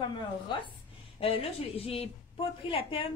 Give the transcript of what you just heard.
Comme un Ross. Là, j'ai pas pris la peine.